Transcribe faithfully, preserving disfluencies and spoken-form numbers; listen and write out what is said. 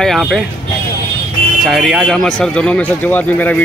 यहाँ पे। अच्छा, रियाज अहमद सर, दोनों में से जो आदमी मेरा।